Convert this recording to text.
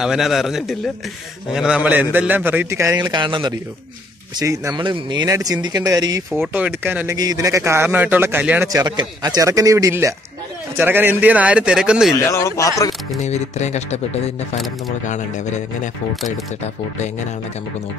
അവനത് അറിഞ്ഞിട്ടില്ല. അങ്ങനെ നമ്മൾ എന്തെല്ലാം വെറൈറ്റി കാര്യങ്ങൾ കാണണമെന്നറിയോ. പക്ഷേ നമ്മൾ മെയിനായിട്ട് ചിന്തിക്കേണ്ട കാര്യം ഈ ഫോട്ടോ എടുക്കാൻ അല്ലെങ്കിൽ ഇതിനൊക്കെ കാരണമായിട്ടുള്ള കല്യാണ ചെറുക്കൻ, ആ ചെറുക്കൻ ഇവിടെ ഇല്ല. ആ ചെറുക്കൻ എന്ത് ചെയ്യുന്ന ആരും തിരക്കൊന്നുമില്ല. പിന്നെ ഇവർ ഇത്രയും കഷ്ടപ്പെട്ടതിന്റെ ഫലം നമ്മൾ കാണണ്ടേ. അവരെങ്ങനെ ഫോട്ടോ എടുത്തിട്ട് ആ ഫോട്ടോ എങ്ങനെയാണെന്നൊക്കെ നമുക്ക് നോക്കാം.